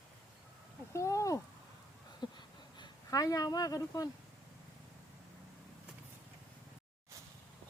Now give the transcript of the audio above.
โอ้โห ขายาวมากค่ะทุกคน